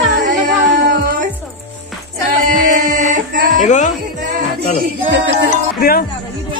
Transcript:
एगो, चलो।